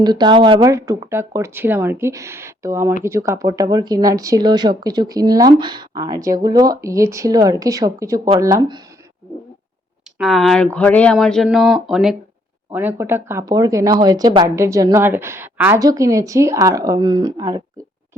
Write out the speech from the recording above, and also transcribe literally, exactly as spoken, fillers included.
কিন্তু তাও আবার টুকটাক করছিলাম আর কি। তো আমার কিছু কাপড় টাপড় কেনার ছিল, সব কিছু কিনলাম, আর যেগুলো ইয়ে ছিল আর কি সব কিছু করলাম। আর ঘরে আমার জন্য অনেক অনেক কটা কাপড় কেনা হয়েছে বার্থডের জন্য, আর আজও কিনেছি। আর আর।